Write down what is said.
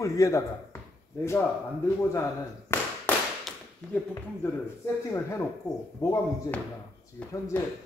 위에다가 내가 만들고자 하는 기계 부품들을 세팅을 해놓고 뭐가 문제인가, 지금 현재.